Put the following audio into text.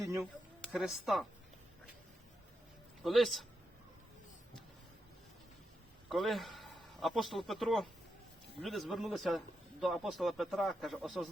Христа. Колись, коли апостол Петро, люди звернулися до апостола Петра, каже,